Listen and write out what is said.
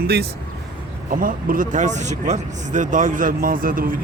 Ama burada ters ışık var. Sizlere daha güzel bir manzarada bu video.